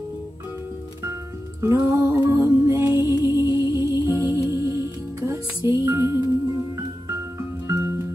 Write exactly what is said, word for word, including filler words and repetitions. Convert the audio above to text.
Nor make a scene.